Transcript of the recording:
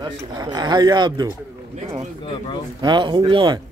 How y'all do? Who won?